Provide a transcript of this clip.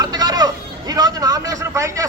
భరత్ గారు ఈ రోజు నామినేషన్ ఫైల్.